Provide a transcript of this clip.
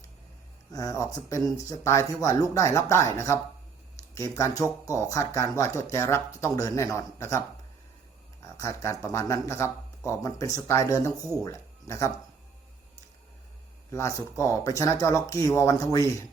ออกเป็นสไตล์ที่ว่าลุกได้รับได้นะครับ เกมการชกก็คาดการณ์ว่าเจ้าแจรักจะต้องเดินแน่นอนนะครับ คาดการณ์ประมาณนั้นนะครับ ก็มันเป็นสไตล์เดินทั้งคู่แหละนะครับ ล่าสุดก็ไปชนะเจ้าล็อกกี้วาวันทวี